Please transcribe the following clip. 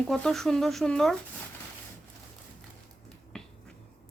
কত সুন্দর সুন্দর।